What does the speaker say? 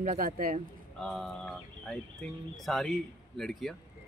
लगाता है? I think सारी लड़कियाँ।